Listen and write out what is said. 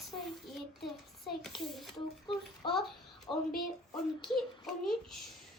7, 8, 9, 10, 11, 12, 13.